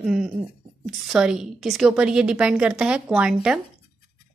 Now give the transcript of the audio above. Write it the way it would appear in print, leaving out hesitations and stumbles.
Sorry, किसके ऊपर ये डिपेंड करता है? क्वांटम।